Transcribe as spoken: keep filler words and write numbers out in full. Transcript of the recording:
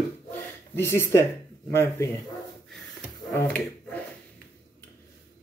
This is ten, in my opinion. Okay.